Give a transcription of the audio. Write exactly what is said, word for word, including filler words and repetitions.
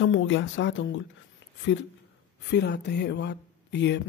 हो गया सात अंगुल। फिर फिर आते हैं बात ये।